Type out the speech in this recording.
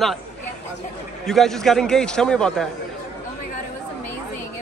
Not. You guys just got engaged. Tell me about that. Oh my God, it was amazing.